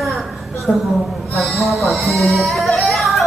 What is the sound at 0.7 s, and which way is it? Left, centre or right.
Speech, left.